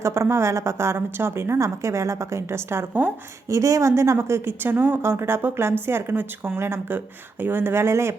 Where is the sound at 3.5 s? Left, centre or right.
Right.